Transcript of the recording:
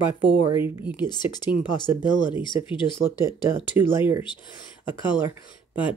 By 4, you get 16 possibilities if you just looked at 2 layers of color. But